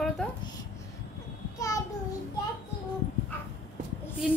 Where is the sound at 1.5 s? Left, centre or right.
Centre.